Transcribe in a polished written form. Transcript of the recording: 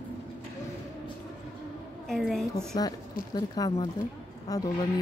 Evet. Topları kalmadı. Daha dolanıyor.